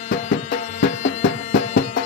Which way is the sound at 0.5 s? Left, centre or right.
Left.